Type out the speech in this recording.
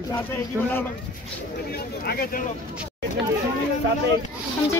हम।